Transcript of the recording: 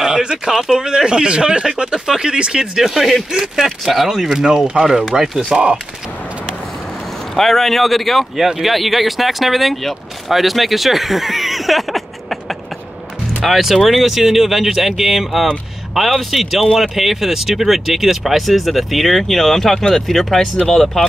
There's a cop over there. He's probably like, what the fuck are these kids doing? I don't even know how to write this off. All right, Ryan, you all good to go? Yeah, dude. You got your snacks and everything? Yep. All right, just making sure. All right, so we're going to go see the new Avengers Endgame. I obviously don't want to pay for the stupid, ridiculous prices of the theater. You know, I'm talking about the theater prices of all the